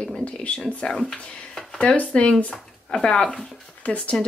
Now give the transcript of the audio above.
Pigmentation. So those things about this tint.